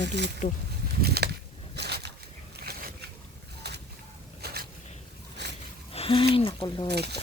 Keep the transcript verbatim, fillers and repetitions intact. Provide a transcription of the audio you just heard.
Dito. Ay, naku Lord.